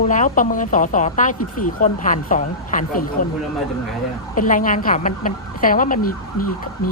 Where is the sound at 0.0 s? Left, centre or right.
Left.